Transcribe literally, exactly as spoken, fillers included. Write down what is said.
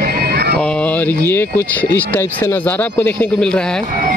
और ये कुछ इस टाइप से नज़ारा आपको देखने को मिल रहा है।